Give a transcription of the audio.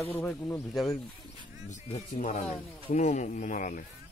গরু ভাই কোনো ভিটামিন ভ্যাকসিন মারা নেই, কোনো মারা নেই।